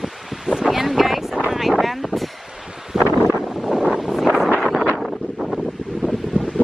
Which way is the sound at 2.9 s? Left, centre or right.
Centre.